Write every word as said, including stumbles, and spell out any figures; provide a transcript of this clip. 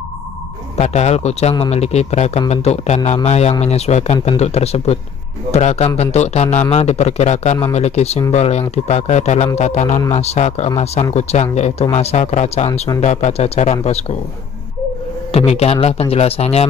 Padahal kujang memiliki beragam bentuk dan nama yang menyesuaikan bentuk tersebut. Beragam bentuk dan nama diperkirakan memiliki simbol yang dipakai dalam tatanan masa keemasan kujang, yaitu masa Kerajaan Sunda Pajajaran, bosku. Demikianlah penjelasannya.